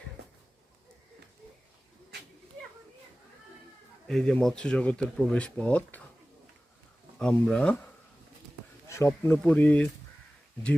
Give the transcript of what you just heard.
এই যে মৎস্য জগতের প্রবেশ পথ, আমরা স্বপ্নপুরীর।